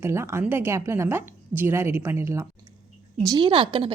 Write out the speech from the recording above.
அந்த கேப்பில் நம்ம ஜீரா ரெடி பண்ணிடலாம். ஜீராக்கு நம்ம